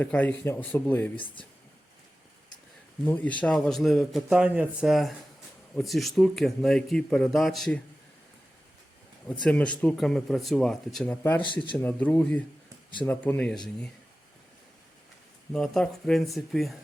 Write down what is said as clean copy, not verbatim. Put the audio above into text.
Така їхня особливість. Ну і ще важливе питання — це оці штуки, на якій передачі оцими штуками працювати. Чи на першій, чи на другій, чи на пониженій. Ну а так, в принципі,